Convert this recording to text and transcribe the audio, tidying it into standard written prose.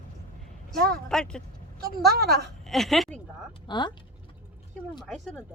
야, 빨리 좀 나와라. 인가? 어? 힘을 많이 쓰는데.